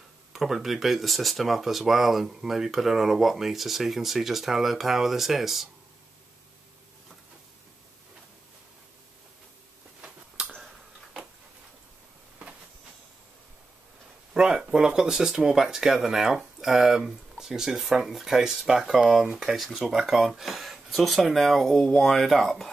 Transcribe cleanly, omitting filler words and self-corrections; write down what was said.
Probably boot the system up as well and maybe put it on a wattmeter so you can see just how low power this is. Right, well, I've got the system all back together now. So you can see the front of the case is back on, casing's all back on. It's also now all wired up.